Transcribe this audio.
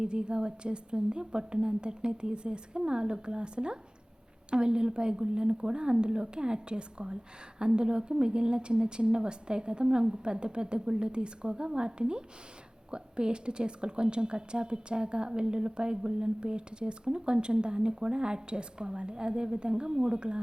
ఈజీగా వచ్చేస్తుంది. పొట్టునంతటిని తీసేసుకుని 4 గ్లాసుల వెల్లుల్లిపాయ గుళ్ళను కూడా అందులోకి యాడ్ చేసుకోవాలి. అందులోకి మిగిలిన చిన్న చిన్న వస్తాయి కదా, మనం పెద్ద పెద్ద గుళ్ళు తీసుకోగా వాటిని పేస్ట్ చేసుకోవాలి. కొంచెం కచ్చా పిచ్చాగా వెల్లుల్లిపాయ గుళ్ళను పేస్ట్ చేసుకుని కొంచెం దాన్ని కూడా యాడ్ చేసుకోవాలి. అదేవిధంగా 3 గ్లాసులు.